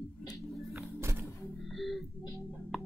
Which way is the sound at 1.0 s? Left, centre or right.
Right.